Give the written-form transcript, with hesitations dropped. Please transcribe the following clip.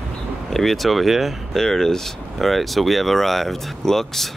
Maybe it's over here. There it is. All right, so we have arrived. Lux.